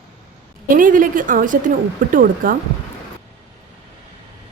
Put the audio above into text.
ഇനി ഇതിലേക്ക് ആവശ്യത്തിന് ഉപ്പിട്ട് കൊടുക്കാം.